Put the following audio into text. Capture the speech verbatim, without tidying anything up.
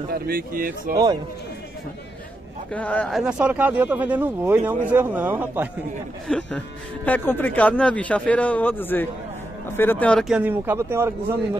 Quero mil e quinhentos só. Olha. Aí nessa hora cadê eu tô vendendo um boi, não é um bezerro não, rapaz. É complicado, né, bicho? A feira, eu vou dizer. A feira tem hora que anima o cabo, tem hora que desanima.